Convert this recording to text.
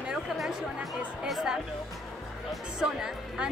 Primero que reacciona es esa zona.